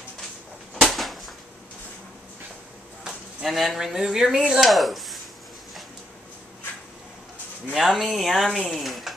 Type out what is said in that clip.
And then remove your meatloaf. Yummy, yummy.